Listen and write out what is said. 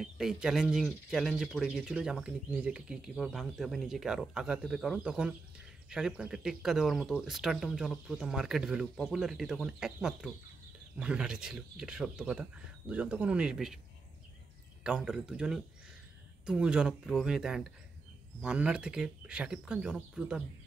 অনেকটাই চ্যালেঞ্জে পড়ে গিয়েছিল যে আমাকে নিজেকে কীভাবে ভাঙতে হবে, নিজেকে আরও আগাতে হবে। কারণ তখন শাকিব খানকে টেক্কা দেওয়ার মতো স্টারডম, জনপ্রিয়তা, market value, popularity তখন একমাত্র মান্নারে ছিল, যেটা সত্য কথা। দুজন তখন 19-20 কাউন্টারে, দুজনই তুমুল জনপ্রিয় অভিনেতা। অ্যান্ড মান্নার থেকে শাকিব খান জনপ্রিয়তা।